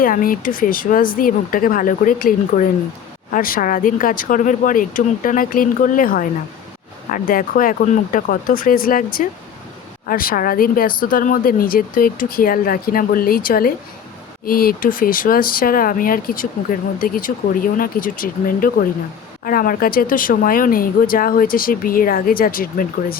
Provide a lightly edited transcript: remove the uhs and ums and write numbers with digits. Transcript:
আমি একটু face wash দিয়ে মুখটাকে ভালো করে ক্লিন করে নিই। আর সারাদিন কাজকর্মের পর একটু মুখটা না ক্লিন করলে হয় না। আর দেখো এখন মুখটা কত ফ্রেশ লাগছে। আর সারাদিন ব্যস্ততার মধ্যে নিজের তো একটু খেয়াল রাখি না বললেই চলে। এই একটু ফেস ওয়াশ ছাড়া আমি আর কিছু মুখের মধ্যে কিছু করিও না, কিছু ট্রিটমেন্টও করি না। আর আমার কাছে এত সময়ও নেই গো, যা হয়েছে সে বিয়ের আগে যা ট্রিটমেন্ট করেছি।